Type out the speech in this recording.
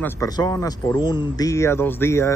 Personas por un día, 2 días.